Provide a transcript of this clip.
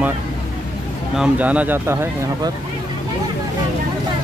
नाम जाना जाता है यहाँ पर।